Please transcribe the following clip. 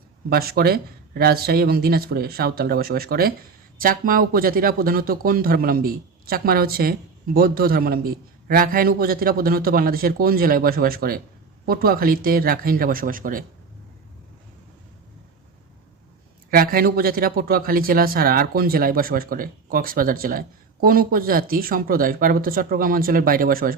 বাস করে? রাজশাহী এবং দিনাজপুরে সাঁওতালরা বসবাস করে। চাকমা উপজাতিরা প্রধানত কোন ধর্মাবলম্বী? চাকমারা হচ্ছে বৌদ্ধ ধর্মাবলম্বী। রাখাইন উপজাতিরা প্রধানত বাংলাদেশের কোন জেলায় বসবাস করে? পটুয়াখালীতে রাখাইনরা বসবাস করে। রাখাইন উপজাতিরা পটুয়াখালী জেলা ছাড়া আর কোন জেলায় বসবাস করে? কক্সবাজার জেলায়। কোন উপজাতি সম্প্রদায় পার্বত্য চট্টগ্রাম অঞ্চলের বাইরে বসবাস?